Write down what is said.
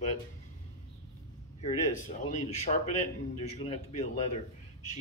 But here it is. I'll need to sharpen it, and there's going to have to be a leather sheath.